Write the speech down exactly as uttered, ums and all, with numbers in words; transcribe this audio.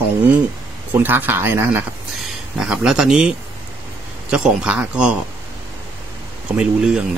ของ คนค้าขายนะนะครับ นะครับ แล้วตอนนี้ เจ้าของพระก็ ก็ไม่รู้เรื่อง